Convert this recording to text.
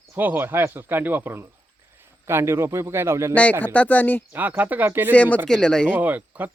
हो, हाय असंच कांडी वापरून, कांडी रोपे काय लावलेलं. नाही, खताचं आणि हा, खतं का केले? सेमच केलेलं आहे. होय, खत.